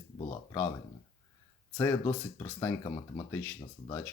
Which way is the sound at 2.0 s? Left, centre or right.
Centre.